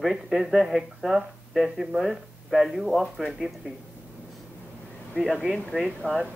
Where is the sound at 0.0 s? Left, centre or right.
Centre.